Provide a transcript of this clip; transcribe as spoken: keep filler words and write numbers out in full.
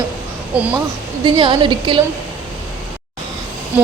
ഉമ്മ, ഇത് ഞാൻ ഒരിക്കലും.